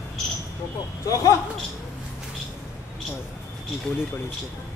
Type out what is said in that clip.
और गोली पड़ी इसके।